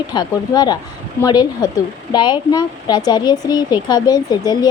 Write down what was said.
ઠાકોર દ્વારા મળેલ હતું. ડાયટના પ્રાચાર્ય શ્રી રેખાબેન સેજલિયા.